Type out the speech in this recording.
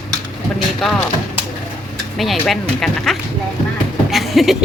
คนนี้ก็ แม่ใหญ่แว่นเหมือนกันนะคะ แรงมาก